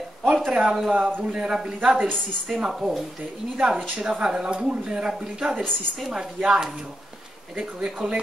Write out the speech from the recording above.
Oltre alla vulnerabilità del sistema ponte, in Italia c'è da fare la vulnerabilità del sistema viario. Ed ecco che collego.